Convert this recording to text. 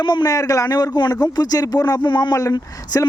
சிலம்பம் நேயர்கள் அனைவருக்கும் வணக்கம். புதுச்சேரி பூர்ணாப்பும் மாமல்லன்.